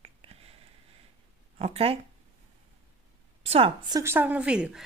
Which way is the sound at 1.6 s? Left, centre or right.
Right.